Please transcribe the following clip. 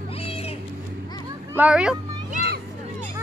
Mario?